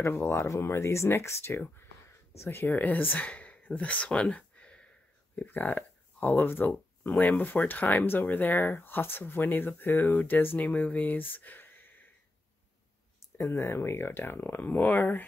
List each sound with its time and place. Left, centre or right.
0.0 s speech: left
2.7 s speech: left
5.3 s speech: left
13.4 s speech: left